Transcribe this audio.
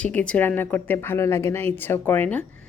কিছু রান্না করতে ভালো লাগে না, ইচ্ছাও করে না।